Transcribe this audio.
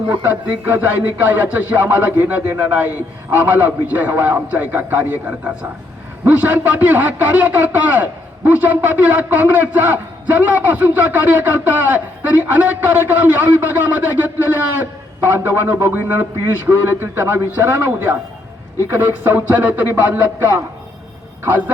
मोठा दिग्गज आहे का याच्याशी आम्हाला घेणं देणं नाही. आम्हाला विजय हवाय आमच्या एका कार्यकर्त्याचा. भूषण पाटील हा कार्यकर्ता आहे. भूषण पाटील हा काँग्रेसचा जन्मापासूनचा कार्यकर्ता आहे. त्यांनी अनेक कार्यक्रम या विभागामध्ये घेतलेले आहेत. बांधवांनो, भगिनींनो, पियुष गोयल येतील, त्यांना विचारा ना उद्या, इकडे एक शौचालय तरी बांधलात का? खासदार.